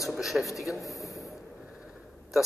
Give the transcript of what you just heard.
Zu beschäftigen.